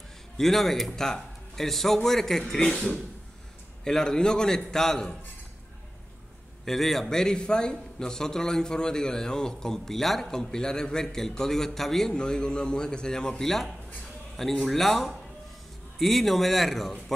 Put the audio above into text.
Y una vez que está el software que he escrito, el Arduino conectado, le doy a Verify. Nosotros los informáticos le llamamos compilar. Compilar es ver que el código está bien, no digo una mujer que se llama Pilar a ningún lado, y no me da error.